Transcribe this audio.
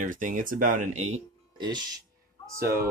Everything, it's about an 8-ish. So.